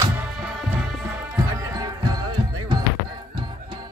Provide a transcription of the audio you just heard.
I didn't even know those they were.